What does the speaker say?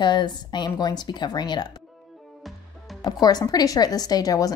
Because I am going to be covering it up. Of course, I'm pretty sure at this stage I wasn't